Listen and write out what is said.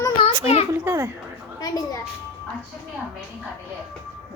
അതിനെ കുലുക്കാതെ. കണ്ടില്ല. അച്ഛന്റെയും അമ്മയുടെയും കണ്ണില്.